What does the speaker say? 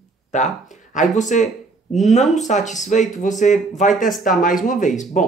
tá? Aí você, não satisfeito, você vai testar mais uma vez. Bom,